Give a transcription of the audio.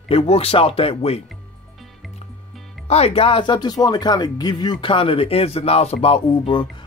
It works out that way. All right, guys, I just want to kind of give you kind of the ins and outs about Uber.